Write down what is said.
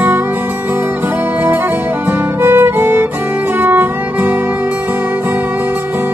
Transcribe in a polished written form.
(no speech)